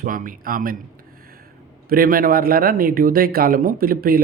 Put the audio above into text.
స్వామి. Amen. ప్రియమైన వారలారా, నేటి ఉదయకాలము ఫిలిప్పీయుల